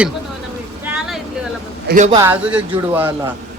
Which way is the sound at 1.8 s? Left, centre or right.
Right.